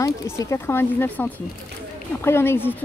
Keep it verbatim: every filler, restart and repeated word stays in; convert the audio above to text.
Et c'est quatre-vingt-dix-neuf centimes. Après, il en existe.